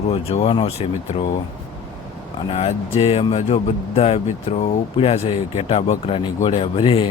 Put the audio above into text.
જોવાનો છે મિત્રો. અને આજે અમે જો બધા મિત્રો ઉપડ્યા છે ઘેટા બકરાની ગોળે ભરી.